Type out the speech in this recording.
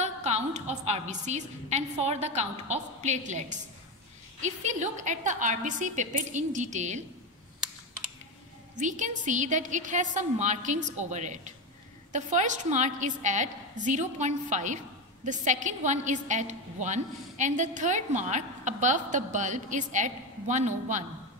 Count of RBCs and for the count of platelets. If we look at the RBC pipette in detail, we can see that it has some markings over it. The first mark is at 0.5, the second one is at 1, and the third mark above the bulb is at 101.